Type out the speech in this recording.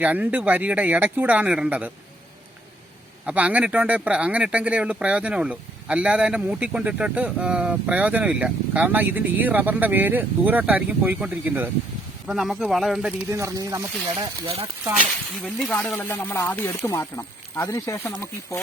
രണ്ട് വരിയുടെ ഇടയ്ക്കൂടാണ് ഇടേണ്ടത്. അപ്പോൾ അങ്ങനെ ഇട്ടെങ്കിലേ ഉള്ളൂ പ്രയോജനമുള്ളൂ. അല്ലാതെ അതിന്റെ മൂട്ടിക്കൊണ്ടിട്ടിട്ട് പ്രയോജനമില്ല. കാരണം ഇതിന്റെ ഈ റബ്ബറിന്റെ വേര് ദൂരോട്ടായിരിക്കും പോയിക്കൊണ്ടിരിക്കുന്നത്. അപ്പം നമുക്ക് വളമിടേണ്ട രീതി എന്ന് പറഞ്ഞു കഴിഞ്ഞാൽ നമുക്ക് ഇടക്കാട്, ഈ വലിയ കാടുകളെല്ലാം നമ്മൾ ആദ്യം എടുത്തു മാറ്റണം. അതിനുശേഷം നമുക്ക് ഈ